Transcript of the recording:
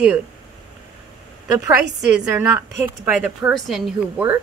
Dude, the prices are not picked by the person who works.